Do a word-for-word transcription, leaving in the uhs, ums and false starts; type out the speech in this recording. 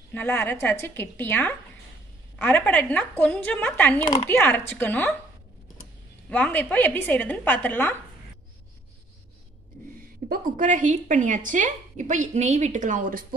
நல்லா அரைச்சாச்சு கெட்டியாக. அரைப்படாட்டினா கொஞ்சமாக தண்ணி ஊற்றி அரைச்சிக்கணும். வாங்க இப்போ எப்படி செய்கிறதுன்னு பார்த்துடலாம். இப்போ குக்கரை ஹீட் பண்ணியாச்சு. இப்போ நெய் விட்டுக்கலாம் ஒரு ஸ்பூன்.